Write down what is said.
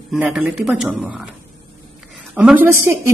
ন্যাটালিটি বা জন্মহার। আমরা চলে আসছি।